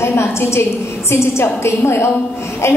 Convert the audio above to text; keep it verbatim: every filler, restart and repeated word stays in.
Khai mạc chương trình, xin trân trọng kính mời ông. And.